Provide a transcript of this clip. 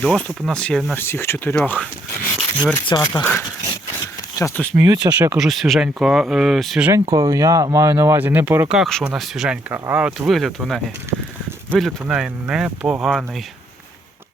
Доступ у нас є на всіх чотирьох дверцятах. Часто сміються, що я кажу свіженько. Свіженько я маю на увазі не по роках, що вона свіженька, а от вигляд у неї. Вигляд у неї непоганий.